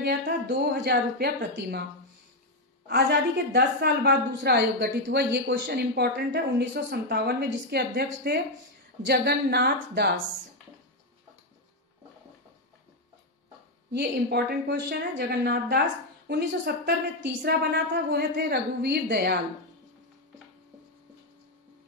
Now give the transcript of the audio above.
गया था 2000 रुपया प्रति माह। आजादी के 10 साल बाद दूसरा आयोग गठित हुआ, ये क्वेश्चन इंपॉर्टेंट है, 1957 में, जिसके अध्यक्ष थे जगन्नाथ दास। ये इंपॉर्टेंट क्वेश्चन है, जगन्नाथ दास। 1970 में तीसरा बना था, वो थे रघुवीर दयाल।